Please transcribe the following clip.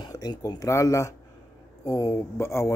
En comprarla o.